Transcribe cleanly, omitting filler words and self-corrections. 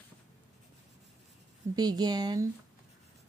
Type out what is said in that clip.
Begin.